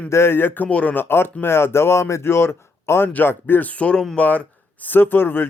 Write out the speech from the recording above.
Yakım oranı artmaya devam ediyor. Ancak bir sorun var. 0,